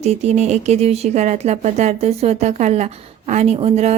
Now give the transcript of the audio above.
तिने एके दिवशी घरातला पदार्थ स्वतः खाल्ला आणि उंदरावर.